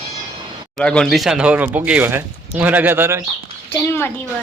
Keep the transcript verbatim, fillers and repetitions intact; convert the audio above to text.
રાઘવન દિશાન હવારમાં પૂગી ગયો હે. હું રાઘા તારો? જન્મદિવસ.